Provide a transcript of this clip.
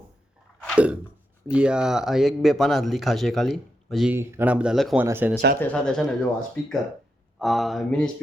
જે આ એક બે પાના જ લીખા છે ખાલી, હજી ઘણા બધા લખવાના છે. અને સાથે સાથે છે ને જો આ સ્પીકર, આ મિની.